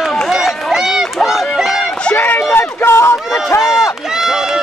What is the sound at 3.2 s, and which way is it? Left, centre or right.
Run, centre.